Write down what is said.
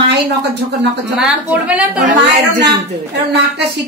মাই নকর ঝকর নকর। মা পড়বে না তো? মা এরম নাকটা।